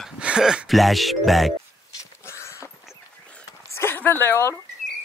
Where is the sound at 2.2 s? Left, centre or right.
Left.